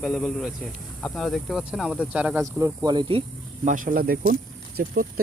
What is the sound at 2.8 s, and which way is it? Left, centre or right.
Speech, right.